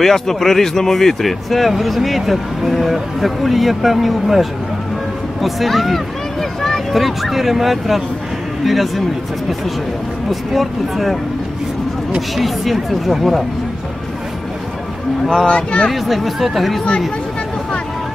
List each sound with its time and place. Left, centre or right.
0.0 s speech: centre
6.6 s a sound: centre
7.0 s speech: centre
10.5 s speech: centre
12.4 s speech: centre
15.4 s speech: left
15.9 s speech: centre